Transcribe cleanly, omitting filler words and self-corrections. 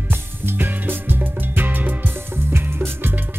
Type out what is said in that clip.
(no speech)